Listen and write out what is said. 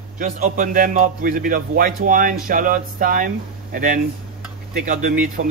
Just open them up with a bit of white wine, shallots, thyme, and then take out the meat from